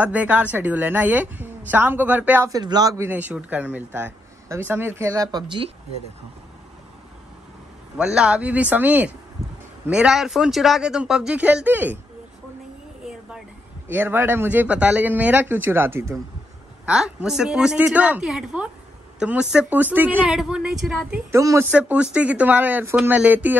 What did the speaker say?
बहुत बेकार शेड्यूल है ना ये। शाम को घर पे आओ फिर व्लॉग भी नहीं शूट करने मिलता है। अभी समीर खेल रहा है पबजी, ये देखो। वल्ला अभी भी समीर मेरा एयरफोन चुरा के तुम पबजी खेलती? ईयरफोन नहीं है, एयरबड है। एयरबड है मुझे ही पता, लेकिन मेरा क्यों चुराती तुम? हाँ मुझसे पूछती तुम? हेडफोन? तुम मुझसे पूछती कि हेडफोन नहीं चुराती? तुम मुझसे पूछती कि तुम्हारा एयरफोन मैं लेती।